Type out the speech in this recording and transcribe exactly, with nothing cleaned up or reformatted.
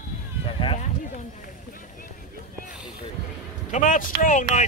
Is that half? Yeah, he's on diet. Come out strong, nice.